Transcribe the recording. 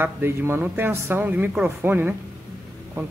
Rápida aí de manutenção de microfone, né?